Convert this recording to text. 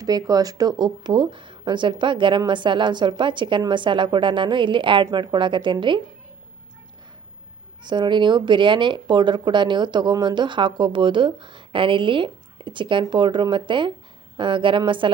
ಬೇಕೋ ಅಷ್ಟು ಉಪ್ಪು, ಒಂದು ಸ್ವಲ್ಪ ಗರಂ ಮಸಾಲ, ಒಂದು ಸ್ವಲ್ಪ ಚಿಕನ್ ಮಸಾಲ ಕೂಡ ನಾನು ಇಲ್ಲಿ ಆ್ಯಡ್ ಮಾಡ್ಕೊಳಕತ್ತೇನೆ ರೀ. ಸೊ ನೋಡಿ, ನೀವು ಬಿರಿಯಾನಿ ಪೌಡರ್ ಕೂಡ ನೀವು ತೊಗೊಂಬಂದು ಹಾಕೋಬೋದು. ನಾನಿಲ್ಲಿ ಚಿಕನ್ ಪೌಡ್ರು ಮತ್ತು ಗರಂ ಮಸಾಲ.